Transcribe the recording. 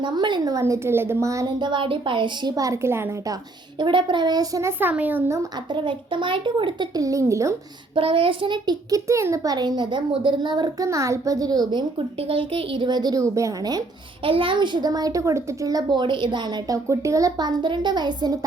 നമ്മൾ ഇന്ന് വന്നിട്ടുള്ളത് മാനന്തവാടി പഴശ്ശി പാർക്കിലാണ് കേട്ടോ. ഇവിടെ പ്രവേശന സമയമൊന്നും അത്ര വ്യക്തമായിട്ട് കൊടുത്തിട്ടില്ലെങ്കിലും പ്രവേശന ടിക്കറ്റ് എന്ന് പറയുന്നത് മുതിർന്നവർക്ക് 40 രൂപയും കുട്ടികൾക്ക് 20 രൂപയാണ്. എല്ലാം വിശദമായിട്ട് കൊടുത്തിട്ടുള്ള ബോർഡ് ഇതാണ് കേട്ടോ. കുട്ടികൾ 12 വയസ്സിന്.